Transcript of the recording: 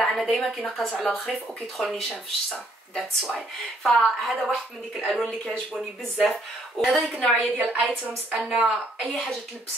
أنا دائما كينقز على الخريف وكيدخل نيشان في الشتاء، that's why. فهذا واحد من ديك الألوان اللي كيعجبوني بزاف. وهذا ديك النوعية ديال ال items ان اي حاجة تلبس.